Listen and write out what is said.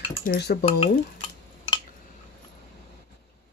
Here's the bowl.